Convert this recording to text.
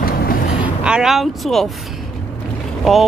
Around 12 or.